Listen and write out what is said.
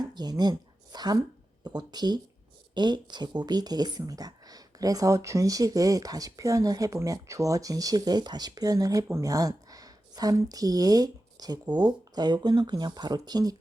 얘는 3 이거 t의 제곱이 되겠습니다. 그래서 준식을 다시 표현을 해보면, 주어진 식을 다시 표현을 해보면 3t의 제곱, 자, 요거는 그냥 바로 t니까.